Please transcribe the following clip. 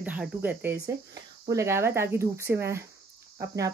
ढाटू कहते हैं इसे, वो लगाया हुआ है ताकि धूप से मैं अपने आप।